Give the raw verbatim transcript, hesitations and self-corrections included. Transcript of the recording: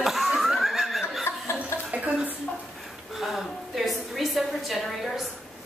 I couldn't see. Um, there's three separate generators.